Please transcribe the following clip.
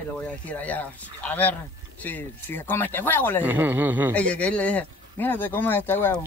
Le voy a decir allá, a ver si se come este huevo, le dije. Y llegué y le dije, mira, te comes este huevo.